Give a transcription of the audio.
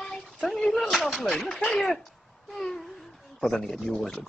Don't you look lovely? Look at you. But then again, you always look